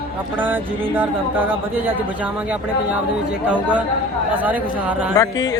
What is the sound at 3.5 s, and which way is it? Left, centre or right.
Speech, centre.